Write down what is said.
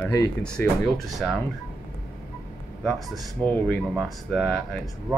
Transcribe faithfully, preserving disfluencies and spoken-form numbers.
And here you can see on the ultrasound, that's the small renal mass there, and it's right.